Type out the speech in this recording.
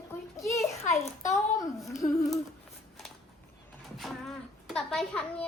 กุจี้ไข่ต้ม ต่อไปชั้นนี้